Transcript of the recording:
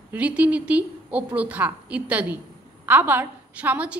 রীতিনীতি ও প্রথা ইত্যাদি। আবার সামাজিক।